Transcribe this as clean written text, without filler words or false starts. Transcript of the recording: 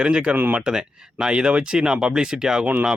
தெரிஞ்சுக்கிறேன்னு மட்டும்தான். நான் இதை வச்சு நான் பப்ளிசிட்டி ஆகும், நான்.